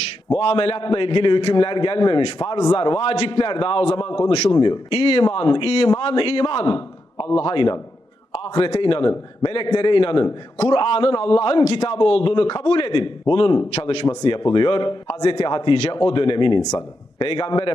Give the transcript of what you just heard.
Muamelatla ilgili hükümler gelmemiş. Farzlar, vacipler daha o zaman konuşulmuyor. İman, iman, iman. Allah'a inan. Ahirete inanın, meleklere inanın. Kur'an'ın Allah'ın kitabı olduğunu kabul edin. Bunun çalışması yapılıyor. Hazreti Hatice o dönemin insanı. Peygamber